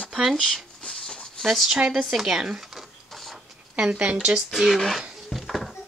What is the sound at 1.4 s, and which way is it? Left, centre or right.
Speech, centre.